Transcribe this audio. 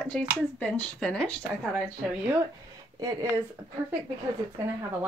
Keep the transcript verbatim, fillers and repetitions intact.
Jace's bench finished. I thought I'd show you. It is perfect because it's gonna have a lot.